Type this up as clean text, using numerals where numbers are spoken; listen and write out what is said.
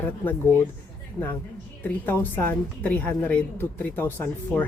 Na gold ng 3,300 to 3,400.